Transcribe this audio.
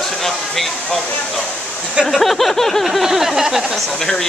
Enough to paint in public, though. So there you